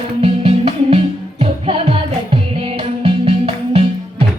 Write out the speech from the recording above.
ദുഃഖമകറ്റിടണം.